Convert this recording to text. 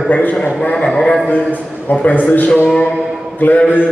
Preparation of land and other things, compensation, clearing.